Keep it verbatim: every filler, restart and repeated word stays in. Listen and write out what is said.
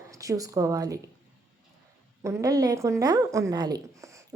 చూసుకోవాలి. ఉండలు లేకుండా ఉండాలి.